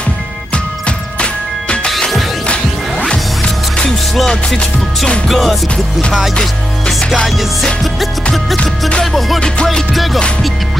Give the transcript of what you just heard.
Two slugs hit you from two guns. High as the sky is it. The neighborhood grave digger.